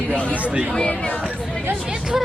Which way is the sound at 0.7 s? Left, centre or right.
Left.